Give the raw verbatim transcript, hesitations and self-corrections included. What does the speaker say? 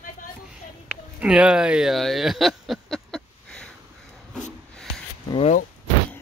My Bible study's going Yeah, yeah, yeah. Well.